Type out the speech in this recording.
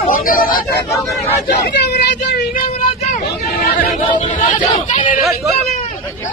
ఇదేమి రాజ్యం, ఇదేమి రాజ్యం.